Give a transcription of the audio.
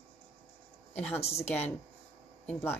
Enhances again in black.